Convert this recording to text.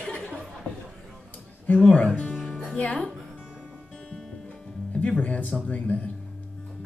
Hey, Laura. Yeah? Have you ever had something that